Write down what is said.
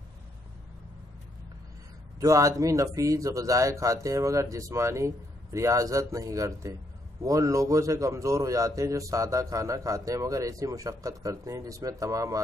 जो आदमी नफीस ग़िज़ाएँ खाते हैं मगर जिस्मानी रियाज़त नहीं करते, वो उन लोगों से कमज़ोर हो जाते हैं जो सादा खाना खाते हैं मगर ऐसी मुशक्क़त करते हैं जिसमें तमाम।